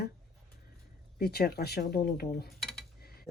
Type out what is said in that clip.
Bir çay kaşığı dolu dolu.